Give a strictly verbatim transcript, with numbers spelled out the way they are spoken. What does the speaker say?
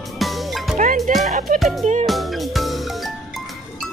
Panda, I put it there.